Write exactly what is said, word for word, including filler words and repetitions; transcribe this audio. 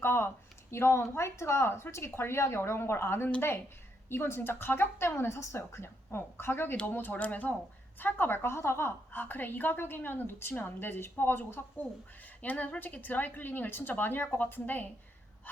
그러니까 이런 화이트가 솔직히 관리하기 어려운 걸 아는데 이건 진짜 가격 때문에 샀어요. 그냥. 어, 가격이 너무 저렴해서 살까 말까 하다가 아 그래, 이 가격이면 놓치면 안 되지 싶어가지고 샀고, 얘는 솔직히 드라이 클리닝을 진짜 많이 할 것 같은데.